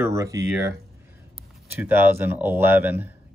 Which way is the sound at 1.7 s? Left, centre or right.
Centre.